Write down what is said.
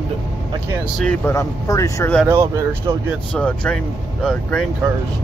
I can't see, but I'm pretty sure that elevator still gets grain cars.